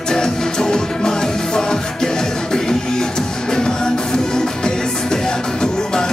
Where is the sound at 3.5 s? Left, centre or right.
Centre.